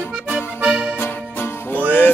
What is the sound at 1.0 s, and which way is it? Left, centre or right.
Music, left.